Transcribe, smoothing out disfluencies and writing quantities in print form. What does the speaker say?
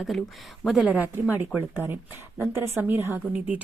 ಆಗಲು ಮೊದಲ ರಾತ್ರಿ ಮಾಡಿಕೊಳ್ಳುತ್ತಾರೆ. ನಂತರ ಸಮೀರ್ ಹಾಗೂ ನಿಧಿ.